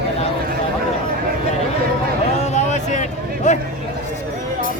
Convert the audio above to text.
बाबा शेठ.